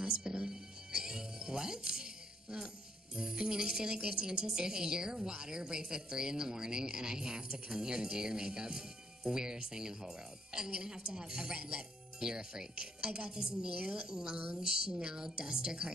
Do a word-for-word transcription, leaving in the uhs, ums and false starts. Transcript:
Hospital. What? Well, I mean, I feel like we have to anticipate. If your water breaks at three in the morning and I have to come here to do your makeup, weirdest thing in the whole world. I'm gonna have to have a red lip. You're a freak. I got this new long Chanel duster card.